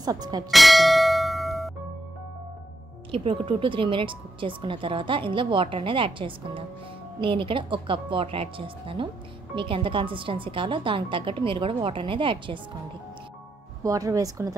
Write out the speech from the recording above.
Subscribe చేసుకోండి. ఇప్పుడు ఒక 2 to 3 minutes cook చేసుకున్న తర్వాత ఇందులో వాటర్ అనేది యాడ్ చేసుకుందాం. నేను ఇక్కడ ఒక cup water add చేస్తున్నాను. మీకు ఎంత కన్సిస్టెన్సీ కావాలో దానికి తగ్గట్టు మీరు కూడా వాటర్ అనేది యాడ్ చేసుకోండి. వాటర్ వేసుకున్న